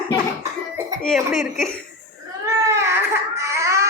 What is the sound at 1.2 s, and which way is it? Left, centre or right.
Speech, centre.